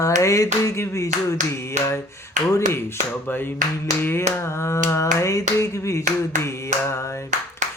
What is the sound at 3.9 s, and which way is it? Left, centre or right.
Finger snapping, left.